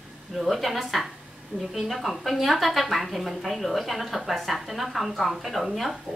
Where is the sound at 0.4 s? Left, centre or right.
Centre.